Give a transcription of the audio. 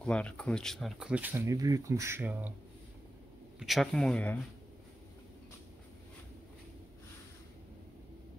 Kılıçlar, kılıçlar ne büyükmüş ya. Bıçak mı o ya?